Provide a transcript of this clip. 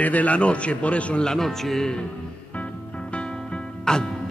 De la noche, por eso en la noche.